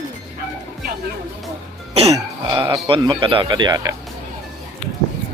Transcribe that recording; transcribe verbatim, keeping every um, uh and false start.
อ่าคนมันกระดอกกระเดียดอะ